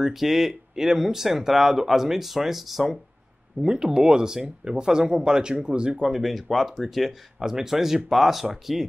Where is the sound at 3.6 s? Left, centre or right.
Centre.